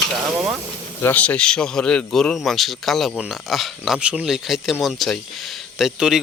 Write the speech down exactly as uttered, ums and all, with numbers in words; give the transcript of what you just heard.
মামা, রাজশাহী শহরের গরুর মাংসের কালাভুনা, আহ, নাম শুনলেই খাইতে মন চাই। তাই তরি।